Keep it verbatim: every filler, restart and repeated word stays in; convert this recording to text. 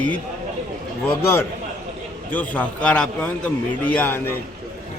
હિત વગર જો સહકાર આપ્યો હોય ને તો મીડિયા અને.